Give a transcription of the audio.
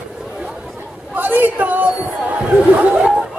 Palitos.